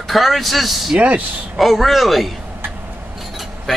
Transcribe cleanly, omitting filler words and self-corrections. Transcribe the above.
Occurrences? Yes. Oh, really?